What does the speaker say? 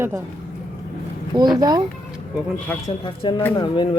দাও, ফুল দাও। কখন থাকছেন থাকছেন না, না মেন।